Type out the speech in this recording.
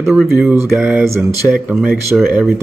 The reviews, guys, and check to make sure everything.